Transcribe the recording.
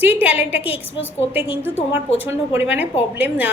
সেই ট্যালেন্টটাকে এক্সপোজ করতে কিন্তু তোমার প্রচণ্ড পরিমাণে প্রবলেম।